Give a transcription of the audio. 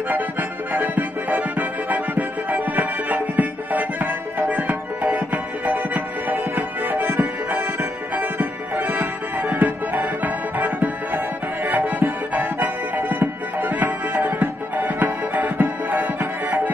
(no speech)